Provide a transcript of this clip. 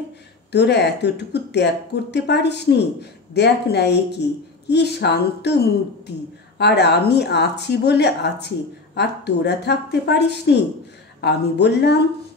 তোরা এতটুকু ত্যাগ করতে পারিসনি? দেখ না এ কি, কি শান্ত মূর্তি, আর আমি আছি বলে আছি, আর তোরা থাকতে পারিসনি। আমি বললাম,